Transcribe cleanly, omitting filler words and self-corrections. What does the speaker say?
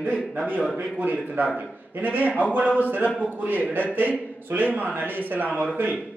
என்று நபி அவர்கள் கூறியிருக்கின்றார்கள். எனவே அவ்வளவு சிறப்புக்குரிய இடத்தை சுலைமான் அலைஹிஸ்ஸலாம் அவர்கள்